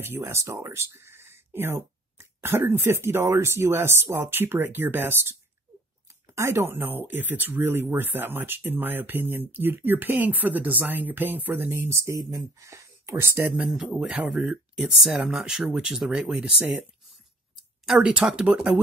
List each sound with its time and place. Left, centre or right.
0.0 s speech: right
6.0 s speech: right
11.9 s speech: right
13.9 s speech: centre
14.4 s speech: centre
17.9 s speech: right